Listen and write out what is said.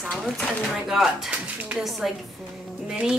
Salads, and then I got this like mini